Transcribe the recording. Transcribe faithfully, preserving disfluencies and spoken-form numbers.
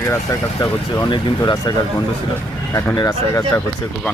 রাস্তার কাজটা হচ্ছে, অনেকদিন তো রাস্তার কাজ বন্ধ ছিল, এখন এই রাস্তার কাজটা হচ্ছে খুব।